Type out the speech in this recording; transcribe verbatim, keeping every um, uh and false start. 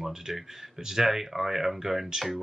To do. But today I am going to